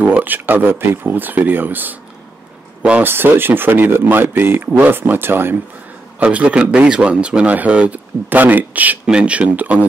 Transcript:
Watch other people's videos. While searching for any that might be worth my time, I was looking at these ones when I heard Dunwich mentioned on the